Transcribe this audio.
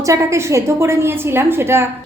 মোচাটাকে সেদ্ধ করে নিয়েছিলাম, সেটা।